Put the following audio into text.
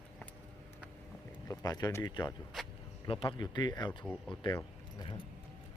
รถป่าเจ้าหน้าที่จอดอยู่ เราพักอยู่ที่ L2 Hotel นะฮะ